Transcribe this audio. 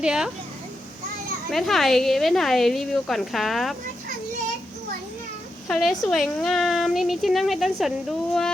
เดี๋ยว แม่ถ่ายรีวิวก่อนครับ ทะเลสวยงาม ทะเลสวยงามนี่มีที่นั่งให้ต้นสนด้ว